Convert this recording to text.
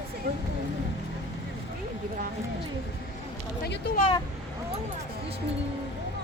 Hindi ba akin to eh. Sa'yo to ah. Excuse me.